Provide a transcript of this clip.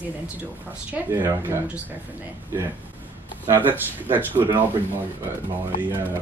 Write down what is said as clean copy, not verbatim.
Then to do a cross check. Yeah, okay. And we'll just go from there. Yeah. No, that's good, and I'll bring my.